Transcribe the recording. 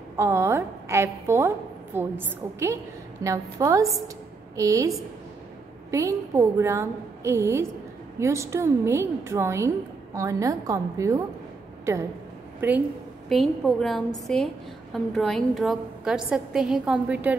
और F for false. Okay, now first is paint program is used to make drawing on a computer. Paint program से हम drawing draw कर सकते हैं computer.